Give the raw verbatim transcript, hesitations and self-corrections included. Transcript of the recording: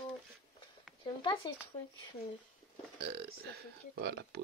J'aime pas ces trucs. Euh, voilà.